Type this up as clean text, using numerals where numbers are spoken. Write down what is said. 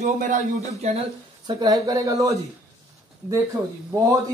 जो मेरा YouTube channel subscribe करेगा। लो जी देखो जी, बहुत ही।